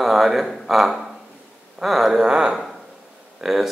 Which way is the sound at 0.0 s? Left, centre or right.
Centre.